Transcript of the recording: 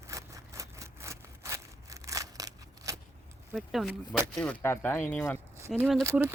வெட்டணும். வெட்டி விட்டா தான் இனி வந்து குருத்து.